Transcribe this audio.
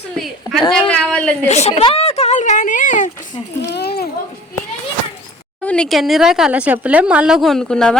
కావాలని చెప్పి. కాలు రానే. నీకు ఎన్ని రకాల చెప్పులే మళ్ళీ కొనుక్కున్నావా?